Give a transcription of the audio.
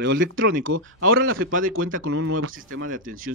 Electrónico, ahora la FEPADE cuenta con un nuevo sistema de atención.